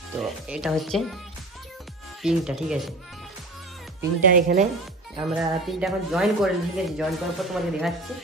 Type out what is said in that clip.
তো এটা হচ্ছে পিনটা, ঠিক আছে। পিনটা এখানে আমরা পিনটা এখন জয়েন করে নিই, ঠিক আছে। জয়েন করার পর তোমাকে দেখাচ্ছি।